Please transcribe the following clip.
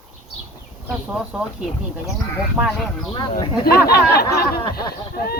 ก็สอสอเขตนี่ก็ยังหกมาแรงเนาะ